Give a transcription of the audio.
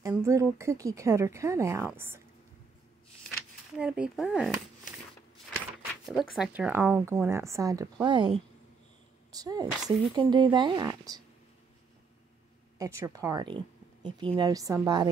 And little cookie cutter cutouts. That'll be fun. It looks like they're all going outside to play too. So you can do that at your party if you know somebody.